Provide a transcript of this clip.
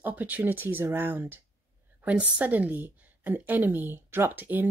Opportunities around, when suddenly an enemy dropped in.